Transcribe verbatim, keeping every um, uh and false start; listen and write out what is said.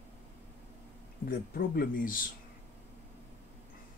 The problem is